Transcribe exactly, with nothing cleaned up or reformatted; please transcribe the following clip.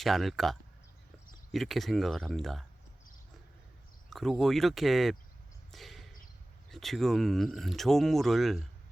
않을까 이렇게 생각을 합니다. 그리고 이렇게 지금 좋은 물을